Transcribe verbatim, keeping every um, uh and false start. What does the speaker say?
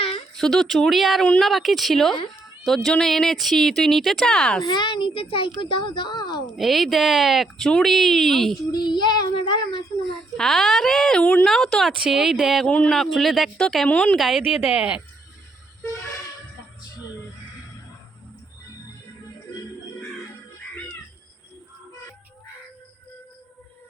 শুধু চুড়ি আর উন্না বাকি ছিল, তোর জন্য এনেছি, তুই নিতে চাস? হ্যাঁ, নিতে চাই, কই দাও দাও। এই দেখ চুড়ি। চুড়ি, ইয়ে আমার ভালো মাসি মাসি। আরে উড়নাও তো আছে, এই দেখ উড়না খুলে দেখ তো কেমন, গায়ে দিয়ে দেখ।